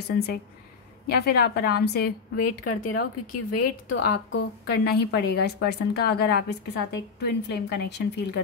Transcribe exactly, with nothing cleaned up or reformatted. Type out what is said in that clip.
से, या फिर आप आराम से वेट करते रहो, क्योंकि वेट तो आपको करना ही पड़ेगा इस पर्सन का अगर आप इसके साथ एक twin flame connection feel करते।